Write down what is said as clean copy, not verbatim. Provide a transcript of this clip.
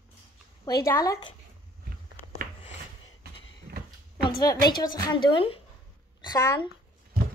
Wil je dadelijk? Want weet je wat we gaan doen? We gaan.